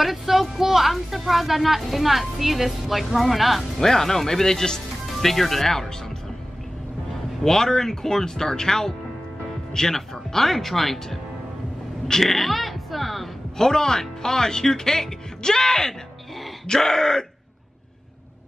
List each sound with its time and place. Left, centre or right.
0.0 s speech: centre
3.8 s speech: centre
7.4 s speech: centre
13.6 s speech: centre